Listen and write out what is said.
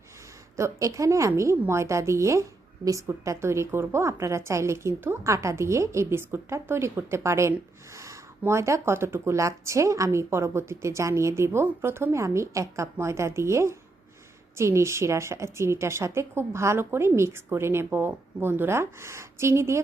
তো এখানে আমি ময়দা দিয়ে বিস্কুটটা তৈরি করব। আপনারা চাইলে কিন্তু আটা দিয়ে এই বিস্কুটটা তৈরি করতে পারেন। ময়দা কতটুকু লাগছে আমি পরবর্তীতে জানিয়ে দিব। প্রথমে আমি 1 কাপ ময়দা দিয়ে চিনিটার সাথে খুব ভালো করে মিক্স করে নেব। বন্ধুরা, চিনি দিয়ে